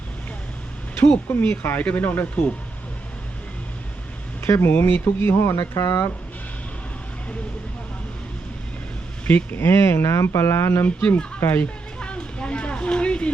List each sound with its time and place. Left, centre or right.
1.3 s speech: left
4.4 s speech: left
5.5 s speech: left
9.2 s speech: left
9.6 s speech: left
10.0 s speech: left
11.3 s speech: left
11.9 s a sound: left